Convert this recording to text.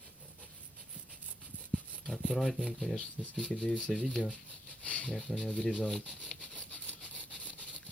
Акуратненько, я ж наскільки дивився відео, як вони відрізають.